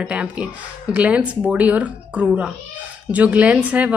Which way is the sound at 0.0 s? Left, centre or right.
Centre.